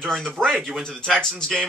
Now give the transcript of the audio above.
During the break. You went to the Texans game.